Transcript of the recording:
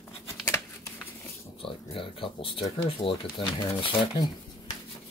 Looks like we got a couple stickers. We'll look at them here in a second.